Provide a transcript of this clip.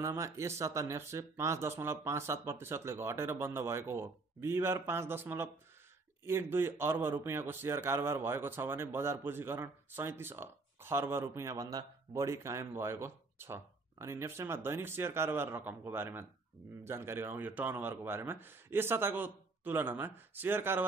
तुलनामा यस साता नेप्से 5.57%ले घटेर बन्द भएको हो। बिहिबार 5.12 अर्ब रुपियाँको सेयर कारोबार भएको छ भने बजार पुँजीकरण 37 खर्ब रुपियाँभन्दा बढी कायम भएको छ। अनि नेप्सेमा दैनिक सेयर कारोबार रकमको बारेमा जानकारी गराउँ, यो टर्नओभरको बारेमा। यस साताको तुलनामा सेयर कारोबार।